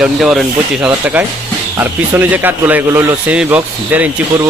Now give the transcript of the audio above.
নিতে পারবেন 25,000 টাকায়। আর পিছনে যে কাঠগুলো এগুলো হলো সেমি বক্স, 1.5 ইঞ্চি পড়ব।